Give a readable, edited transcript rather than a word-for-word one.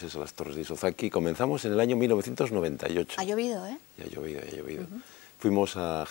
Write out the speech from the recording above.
A las Torres de Isozaki. Comenzamos en el año 1998. Ha llovido, ¿eh? Ya ha llovido, ya ha llovido. Fuimos a